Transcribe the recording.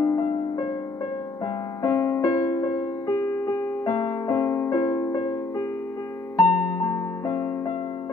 (no speech)